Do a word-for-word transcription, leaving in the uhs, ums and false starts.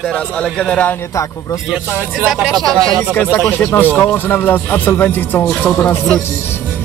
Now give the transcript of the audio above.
Teraz, ale generalnie tak, po prostu. Ja całe trzy lata pracowałem. Kaliska jest taką świetną szkołą, że nawet absolwenci chcą, chcą do nas wrócić.